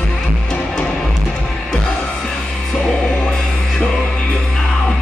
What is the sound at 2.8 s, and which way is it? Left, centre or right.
Music, centre.